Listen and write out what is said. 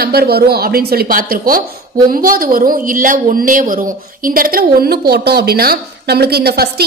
Number வரும் அப்படின்னு சொல்லி பார்த்திருக்கோம். 9 வரும், இல்ல 1 வரும். இந்த இடத்துல 1 போட்டோம் அப்படின்னா நம்மளுக்கு இந்த ஃபர்ஸ்ட்